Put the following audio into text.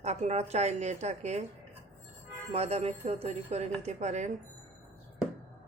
আপনারা চাইলে এটাকে ময়দা মেখেও তৈরি করে নিতে পারেন।